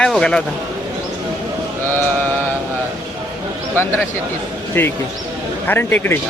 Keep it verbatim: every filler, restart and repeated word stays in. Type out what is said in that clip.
काय भाव गेला होता? पंधराशे तीस. ठीक आहे. हरण टेकडी.